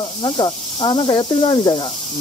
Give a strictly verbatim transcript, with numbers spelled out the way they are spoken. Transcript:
なんか、あ、なんかやってるな、みたいな。